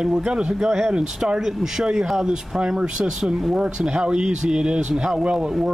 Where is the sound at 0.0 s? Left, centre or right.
Right.